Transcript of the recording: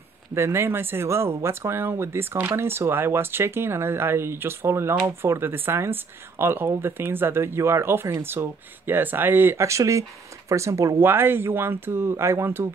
The name, I say, well, what's going on with this company? So I was checking and I just fall in love for the designs, all the things that you are offering. So yes, I actually, for example, why you want to, I want to